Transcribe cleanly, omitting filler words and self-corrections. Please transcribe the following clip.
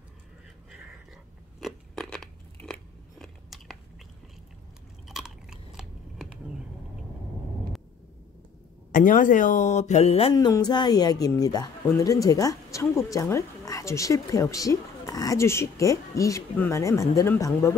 안녕하세요. 별난 농사 이야기입니다. 오늘은 제가 청국장을 아주 실패 없이 아주 쉽게 20분 만에 만드는 방법을